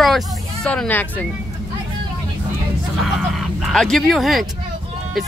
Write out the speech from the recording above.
Southern accent. I'll give you a hint. It's